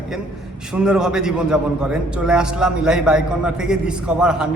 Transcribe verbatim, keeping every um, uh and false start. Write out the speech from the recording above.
থাকেন, সুন্দরভাবে জীবনযাপন করেন। চলে আসলাম ইলাহি বাইক কর্নার থেকে ডিসকভার।